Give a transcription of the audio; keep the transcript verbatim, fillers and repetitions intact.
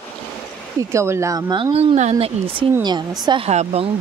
Ikaw lamang ang nanaisin niya sa habang.